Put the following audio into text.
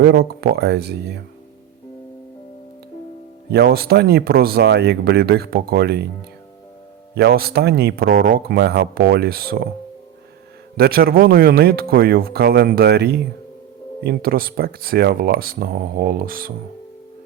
Вирок поезії. Я останній прозаїк блідих поколінь, я останній пророк мегаполісу, де червоною ниткою в календарі інтроспекція власного голосу.